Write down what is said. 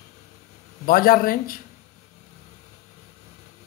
बाजार रेंज।